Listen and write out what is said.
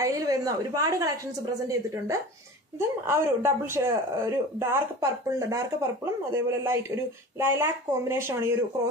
സ്റ്റൈലിൽ വരുന്ന ഒരുപാട് കളക്ഷൻസ് പ്രസന്റ് ചെയ്തിട്ടുണ്ട്. ഇതും ആ ഒരു ഡബിൾ ഒരു ഡാർക്ക് പർപ്പിളും അതേപോലെ ലൈറ്റ് ഒരു ലൈലാക്ക് കോമ്പിനേഷൻ ആണ് ഈ ഒരു ക്രോസ്.